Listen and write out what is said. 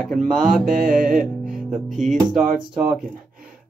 In my bed, the pea starts talking.